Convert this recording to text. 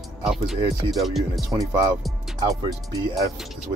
Alphas Air TW and a 25 Alphas BF is what